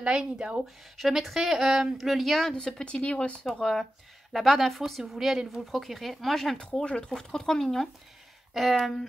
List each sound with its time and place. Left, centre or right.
0.2 s speech: centre
0.9 s speech: centre
2.5 s speech: left
3.5 s speech: centre
6.6 s speech: left; by 8.9 s centre